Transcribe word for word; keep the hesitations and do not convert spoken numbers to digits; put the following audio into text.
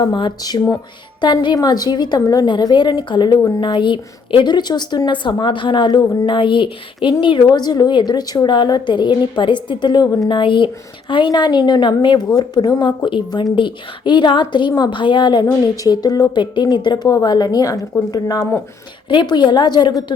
మార్చుము. తండ్రి, మా జీవితంలో నెరవేరని కలలు ఉన్నాయి, ఎదురు చూస్తున్న సమాధానాలు ఉన్నాయి, ఎన్ని రోజులు ఎదురు చూడాలో తెలియని పరిస్థితులు ఉన్నాయి. అయినా నిన్ను నమ్మే ఓర్పును మాకు ఇవ్వండి. ఈ రాత్రి మా భయాలను నీ చేతుల్లో పెట్టి నిద్రపోవాలని అనుకుంటున్నాము. రేపు ఎలా జరుగుతుందో.